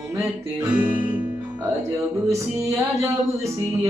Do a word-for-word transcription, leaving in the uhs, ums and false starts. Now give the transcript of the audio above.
मैं तेरी अजब सी अजब सी।